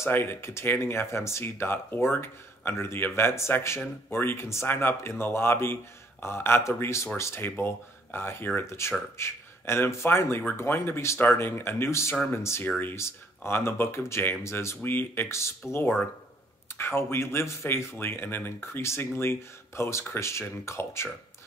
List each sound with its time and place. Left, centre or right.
0.0 s a man's voice: left
12.6 s speech: centre
12.9 s speech: left
14.8 s speech: left